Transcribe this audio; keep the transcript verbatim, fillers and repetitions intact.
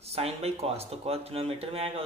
Sine by cos, तो cos denominator में आएगा।